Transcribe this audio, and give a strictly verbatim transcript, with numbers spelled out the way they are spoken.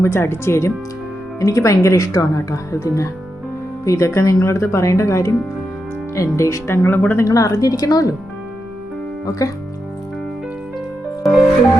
വെച്ച് അടിച്ചു തരും. എനിക്ക് ഭയങ്കര ഇഷ്ടമാണ് കേട്ടോ ഇത് തിന്നാൻ. അപ്പോൾ ഇതൊക്കെ നിങ്ങളടുത്ത് പറയേണ്ട കാര്യം, എന്റെ ഇഷ്ടങ്ങളും കൂടെ നിങ്ങൾ അറിഞ്ഞിരിക്കണമല്ലോ. ഓക്കെ.